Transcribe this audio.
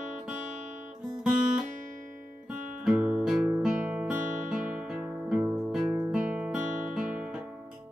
(no speech)